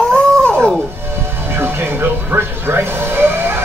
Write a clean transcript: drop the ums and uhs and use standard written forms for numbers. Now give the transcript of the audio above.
True King builds bridges, right?